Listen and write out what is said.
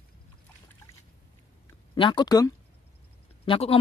Nyangkut, Gong. Nyangkut.